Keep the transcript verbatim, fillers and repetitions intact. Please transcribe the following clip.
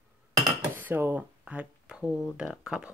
So I pull the cup.